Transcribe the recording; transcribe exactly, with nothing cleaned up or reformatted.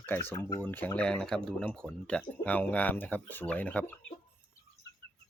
ไก่สมบูรณ์แข็งแรงนะครับ ดูน้ำขนจะเงางามนะครับ สวยนะครับ